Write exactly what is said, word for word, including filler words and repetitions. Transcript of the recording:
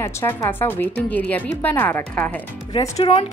अच्छा खासा waiting area भी बना रखा है। रेस्टोरेंट।